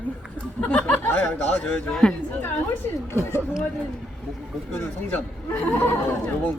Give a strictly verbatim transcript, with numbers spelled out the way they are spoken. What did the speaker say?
아니, 아니 나아져야죠. 진짜 훨씬 좋아진. 목, 목표는 성장. 어, 요번.